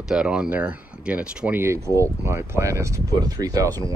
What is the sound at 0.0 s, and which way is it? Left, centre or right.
Speech, centre.